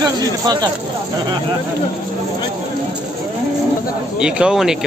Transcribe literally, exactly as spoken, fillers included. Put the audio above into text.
Faqat. Ikkovi o'n ikki.